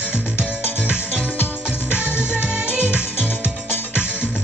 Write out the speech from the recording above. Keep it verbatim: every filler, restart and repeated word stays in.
Celebrate.